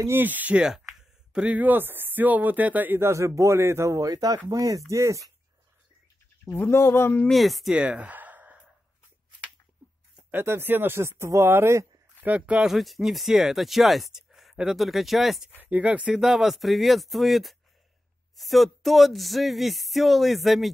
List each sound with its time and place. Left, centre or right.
0.2 s speech: right
3.1 s speech: right
6.5 s speech: left
7.2 s a sound: centre
7.7 s gasp: centre
10.3 s speech: right
12.2 s speech: right
12.7 s a sound: centre
14.1 s speech: centre
15.6 s speech: right
16.1 s a sound: centre